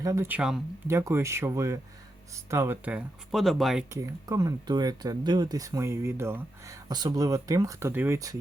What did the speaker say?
Глядачам дякую, що ви ставите вподобайки, коментуєте, дивитесь мої відео, особливо тим, хто дивиться.